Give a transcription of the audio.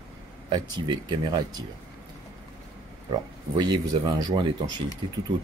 Activer, caméra active. Alors, vous voyez, vous avez un joint d'étanchéité tout autour.